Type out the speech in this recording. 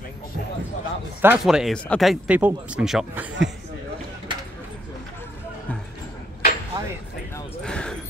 That's what it is. Okay, people, slingshot. I didn't think that was.